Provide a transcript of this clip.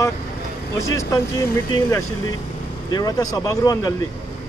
अशीच तांची मिटींग आशिल्ली देवळाच्या सभागृहान जाल्ली.